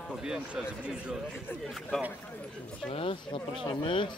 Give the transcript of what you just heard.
Powiększać, zbliżać. Dobrze, zapraszamy.